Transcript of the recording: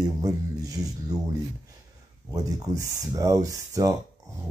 هما الجوج الأولين، وغادي يكون 7 و6.